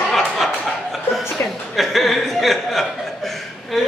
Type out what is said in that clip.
Chicken.